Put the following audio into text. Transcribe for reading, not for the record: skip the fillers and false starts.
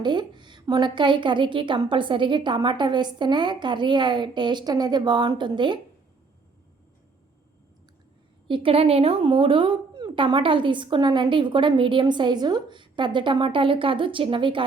మునక్కాయ కర్రీకి కంపల్సరీగా టమాటా వేస్తేనే కర్రీ టేస్ట్ అనేది బాగుంటుంది. ఇక్కడ నేను 3 టమాటాలు తీసుకున్నానండి. ఇవి కూడా మీడియం సైజు, పెద్ద టమాటాలు కాదు, చిన్నవి కాదు.